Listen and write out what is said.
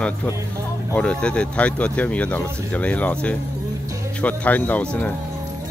Order thế thì thái tua theo mình đó là sự lấy lò chứ chua thái đầu xin này.